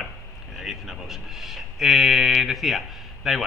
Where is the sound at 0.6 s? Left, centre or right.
Centre.